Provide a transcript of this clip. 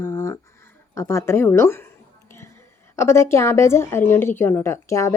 അപ്പോൾ അത്രയേ ഉള്ളൂ. അപ്പോൾ അത് ക്യാബേജ് അരിഞ്ഞുകൊണ്ടിരിക്കുകയാണ് കേട്ടോ.